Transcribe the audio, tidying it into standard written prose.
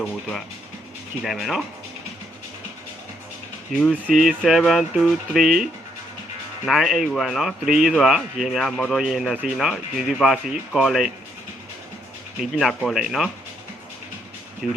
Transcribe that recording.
ကိုသူကကြည့်လိုက်မယ်နော်။ UC 723 981နော်3ဆိုတာယာဉ်များမော်တော်ယာဉ်နှစ်စီးနော်။ University College နည်းပညာ college နော်။